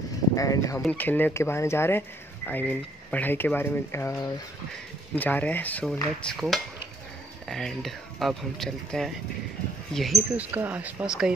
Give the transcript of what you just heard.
And हम खेलने के बहाने जा रहे हैं, I mean पढ़ाई के बारे में जा रहे हैं। So let's go. And अब हम चलते हैं यहीं पे उसका आसपास कहीं।